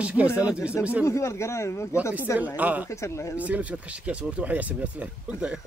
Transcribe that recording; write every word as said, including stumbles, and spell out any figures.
Shakiyaysaa laftigiisa. Gurguurkii baad garanaya, intaad ku dari lahayd, intaad ka jari lahayd. Isaga laftigiisa ka shakiyaysa, horta waxay sameeyaa sida ogtahay.